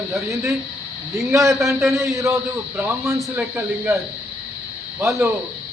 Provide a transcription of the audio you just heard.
జరిగింది. లింగాయత్ అంటేనే ఈరోజు బ్రాహ్మణ్స్ లెక్క లింగాయత్ వాళ్ళు.